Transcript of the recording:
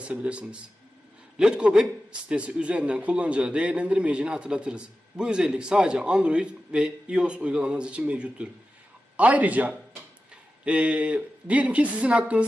Basabilirsiniz. Letgo web sitesi üzerinden kullanıcıları değerlendirmeyeceğini hatırlatırız. Bu özellik sadece Android ve iOS uygulamanız için mevcuttur. Ayrıca diyelim ki sizin hakkınızda